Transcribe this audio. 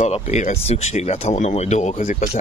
Alap élet szükséglet, ha mondom, hogy dolgozik az.